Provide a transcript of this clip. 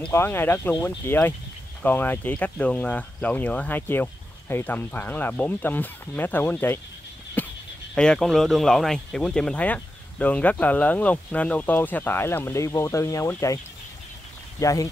Cũng có ngay đất luôn quý anh chị ơi. Còn chỉ cách đường lộ nhựa hai chiều thì tầm khoảng là 400 m thôi quý anh chị. Thì con đường lộ này thì quý anh chị mình thấy á, đường rất là lớn luôn, nên ô tô xe tải là mình đi vô tư nha quý anh chị. Và hiện